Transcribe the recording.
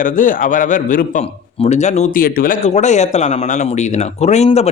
அவரவர் விருப்பம். முடிஞ்சால் 108 விளக்கு கூட ஏற்றலாம் நம்மளால் முடியுதுன்னா. குறைந்தபட்சம்.